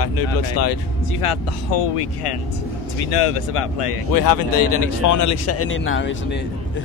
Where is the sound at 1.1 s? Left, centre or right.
Left.